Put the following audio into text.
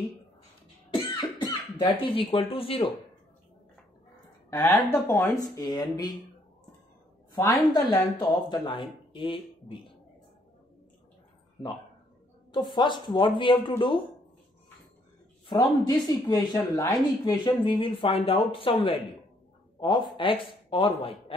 That is equal to 0 at the points A and B. Find the length of the line AB. Now, so first what we have to do? From this equation, line equation, we will find out some value of x or y.